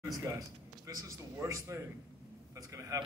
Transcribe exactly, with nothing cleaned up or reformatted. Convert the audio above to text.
These guys, this is the worst thing that's gonna happen.